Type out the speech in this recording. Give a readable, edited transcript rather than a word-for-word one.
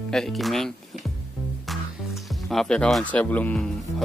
Kimeng. Maaf ya kawan, saya belum.